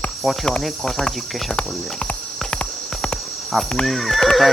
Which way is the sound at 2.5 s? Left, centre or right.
Centre.